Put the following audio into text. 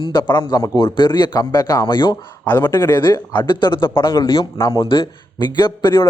இந்த படம் நமக்கு ஒரு பெரிய கம்பேக்காக அமையும். அது மட்டும் கிடையாது, அடுத்தடுத்த படங்கள்லையும் நாம் வந்து மிகப்பெரிய.